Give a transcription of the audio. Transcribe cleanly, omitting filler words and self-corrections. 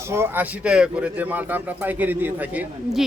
180 টাকা করে যে মালটা আমরা পাইকারি দিয়ে থাকি। জি।